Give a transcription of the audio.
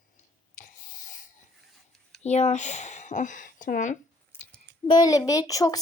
Ya oh, tamam. Böyle bir çok.